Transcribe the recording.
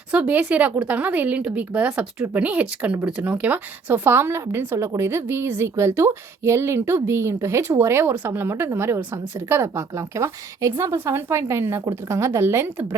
So base area கொடுத்தாங்கன்னா அதை L into பிக்கு பதிலாக சப்ஸ்டியூட் பண்ணி ஹெச் கண்டுபிடிச்சிடணும், ஓகேவா? ஸோ ஃபார்முலா அப்படின்னு சொல்லக்கூடியது V is equal to L into B into H. ஒரே ஒரு சம்மில் மட்டும் இந்த மாதிரி ஒரு சம்ஸ் இருக்குது, அதை பார்க்கலாம், ஓகேவா? எக்ஸாம்பிள் 7.9 என்ன கொடுத்துருக்காங்க? The length.